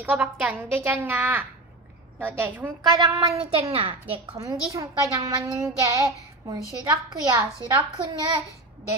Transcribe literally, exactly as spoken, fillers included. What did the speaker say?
이거밖에 안 되잖아. 너 내 손가락만 했잖아. 내 검지 손가락만 했는데 뭔 스라크야. 스라크는 내.